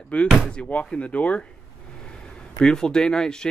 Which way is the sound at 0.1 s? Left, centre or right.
Left.